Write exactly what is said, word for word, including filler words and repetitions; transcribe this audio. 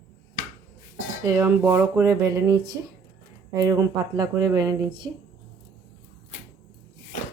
এরকম বড় করে বেলে নিয়েছি, এরকম পাতলা করে বেলে নিয়েছি।